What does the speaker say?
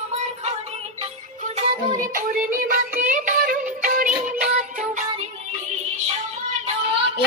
পূর্ণিমাতে বরণ করি মা তোমারে।